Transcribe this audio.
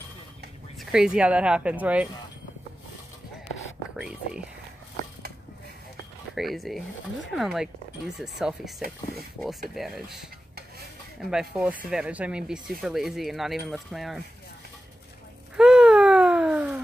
It's crazy how that happens, right? Crazy. Crazy. I'm just gonna like use this selfie stick to the fullest advantage. And by fullest advantage, I mean be super lazy and not even lift my arm.